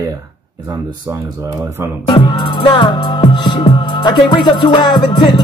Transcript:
is on this song as well, if I'm not mistaken. Nah, shit. I can't reach up too high evidently.